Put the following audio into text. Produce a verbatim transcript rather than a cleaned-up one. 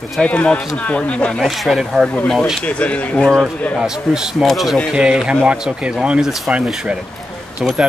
The type of mulch is important. You want a nice shredded hardwood mulch, or uh, spruce mulch is okay, hemlock's okay, as long as it's finely shredded. So what that